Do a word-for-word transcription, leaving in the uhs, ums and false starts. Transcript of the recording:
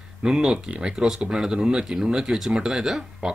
நுண்ணோக்கி, மைக்ரோஸ்கோப்னா என்னது? நுண்ணோக்கி. நுண்ணோக்கி வச்சு மட்டும்தான் இதை பார்க்க.